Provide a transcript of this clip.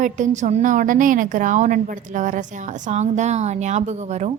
வெட்டுன்னு சொன்ன உடனே எனக்கு ராவணன் படத்தில் வர சாங் தான் ஞாபகம் வரும்.